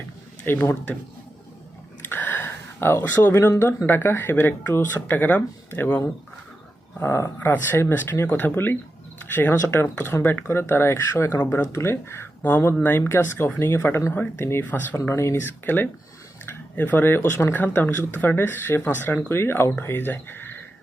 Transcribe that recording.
এই মুহূর্তে। সো অভিনন্দন ঢাকা। এবার একটু চট্টগ্রাম এবং রাজশাহী ম্যাচটা নিয়ে কথা বলি। সেখানে চট্টগ্রাম প্রথম ব্যাট করে, তারা 191 রান তুলে। মোহাম্মদ নাইমকে আজকে ওপেনিংয়ে পাঠানো হয়, তিনি 55 রানে ইনিংস খেলে। এরপরে ওসমান খান তেমন কিছু করতে পারেনি, সে 5 রান করেই আউট হয়ে যায়।